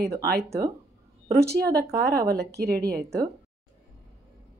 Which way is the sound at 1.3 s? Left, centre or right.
Right.